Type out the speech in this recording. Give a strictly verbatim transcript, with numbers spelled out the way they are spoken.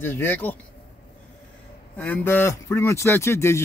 This vehicle. And uh, pretty much that's it. There's